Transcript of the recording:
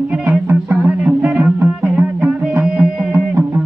விக்னேச.